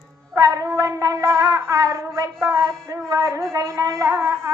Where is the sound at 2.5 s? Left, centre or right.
Right.